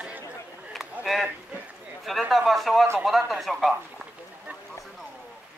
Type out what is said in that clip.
で、釣れた場所はどこだったでしょうか。